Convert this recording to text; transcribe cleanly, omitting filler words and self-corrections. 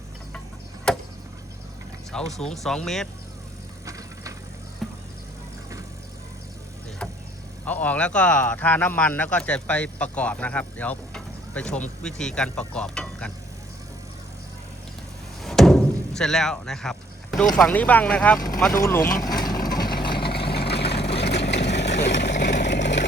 เสาสูง 2 เมตร นี่ เอาออกแล้วก็ทาน้ำมันแล้วก็จะไปประกอบนะครับ เดี๋ยว ไปชมวิธีการประกอบกัน เสร็จแล้วนะครับ ดูฝั่งนี้บ้างนะครับ มาดูหลุม